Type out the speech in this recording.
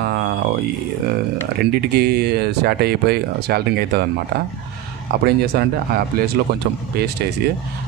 రెండింటికి షార్ట్ అయిపోయి శాలరింగ్ అవుతుంది అనమాట. అప్పుడు ఏం చేస్తారంటే ఆ ప్లేస్లో కొంచెం పేస్ట్ వేసి.